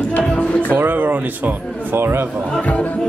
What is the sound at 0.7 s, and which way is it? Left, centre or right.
Speech, right.